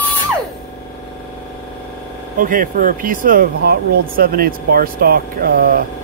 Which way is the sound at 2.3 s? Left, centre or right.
Right.